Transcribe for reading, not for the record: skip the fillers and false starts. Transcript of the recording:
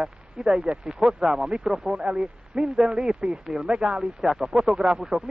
Ide igyekszik hozzám a mikrofon elé, minden lépésnél megállítják a fotográfusok.